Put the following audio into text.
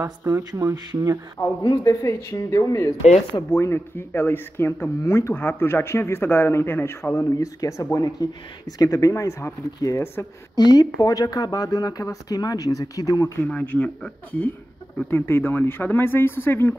Bastante manchinha, alguns defeitinhos deu mesmo. Essa boina aqui, ela esquenta muito rápido. Eu já tinha visto a galera na internet falando isso, que essa boina aqui esquenta bem mais rápido que essa. E pode acabar dando aquelas queimadinhas. Aqui deu uma queimadinha aqui. Eu tentei dar uma lixada, mas aí se você vir